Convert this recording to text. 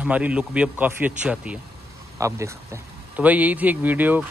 हमारी लुक भी अब काफ़ी अच्छी आती है, आप देख सकते हैं। तो भाई यही थी एक वीडियो।